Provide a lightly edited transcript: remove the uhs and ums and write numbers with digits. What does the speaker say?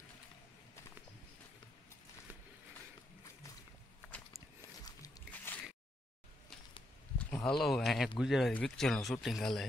હાલો, અહીંયા ગુજરાતી પિક્ચરનું શૂટિંગ હાલે.